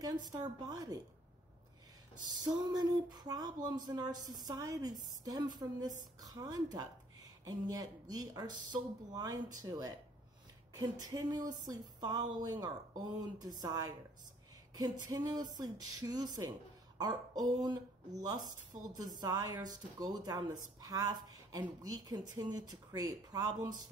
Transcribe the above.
Against our body. So many problems in our society stem from this conduct, and yet we are so blind to it, continuously following our own desires, continuously choosing our own lustful desires to go down this path, and we continue to create problems.